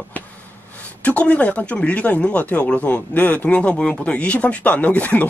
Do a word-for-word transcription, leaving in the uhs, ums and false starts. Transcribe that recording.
듣고 보니까 약간 좀 일리가 있는 것 같아요. 그래서 내 동영상 보면 보통 이십, 삼십도 안 나오게 너무.